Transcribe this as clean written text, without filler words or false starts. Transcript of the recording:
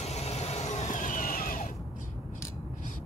(no speech)